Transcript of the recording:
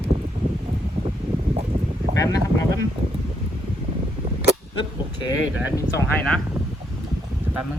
แป๊บนะครับรอแป๊บ ปึ๊บโอเคเดี๋ยวแอดมินส่งให้นะ แป๊บนึง